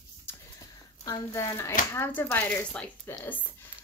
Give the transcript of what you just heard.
And then I have dividers like this.